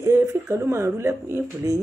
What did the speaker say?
Èéfín kan ló máa rú lẹ́kùn yín kò lè yín.